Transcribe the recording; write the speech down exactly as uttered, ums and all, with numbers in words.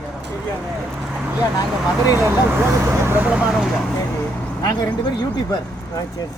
ஐயா, நாங்கள் மதுரையில எல்லாம் உலகத்துக்கே பிரபலமானவங்க. நாங்கள் ரெண்டு பேரும் யூடியூபர். ஆ சரி.